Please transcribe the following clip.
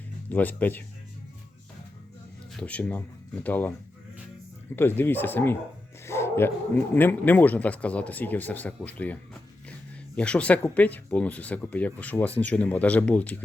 25 товщина металла. Ну, тобто дивіться самі. Не можна так сказати, скільки все коштує. Якщо все купить, повністю все купить, якщо у вас нічого немає, навіть болтик.